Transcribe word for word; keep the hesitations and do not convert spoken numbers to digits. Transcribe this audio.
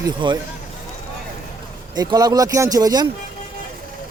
হয়। এই কলাগুলা কি আনছে ভাইজান?